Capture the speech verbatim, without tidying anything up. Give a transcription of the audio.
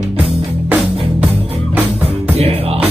Yeah.